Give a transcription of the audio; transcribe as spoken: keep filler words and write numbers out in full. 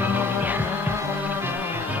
(no speech)